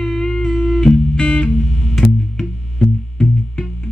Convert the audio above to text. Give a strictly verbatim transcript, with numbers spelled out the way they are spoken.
(no speech)